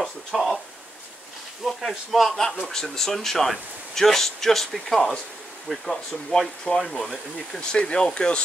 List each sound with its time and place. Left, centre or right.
0.0 s speech: centre
1.6 s speech: centre; by 8.4 s left